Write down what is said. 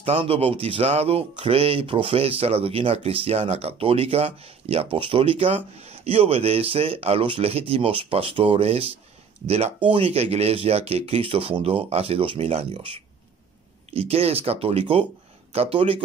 Estando bautizado, cree y profesa la doctrina cristiana católica y apostólica y obedece a los legítimos pastores de la única iglesia que Cristo fundó hace 2000 años. ¿Y qué es católico? Católico.